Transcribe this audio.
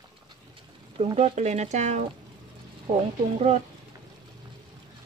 ปรุงรสไปเลยนะเจ้า ผงปรุงรส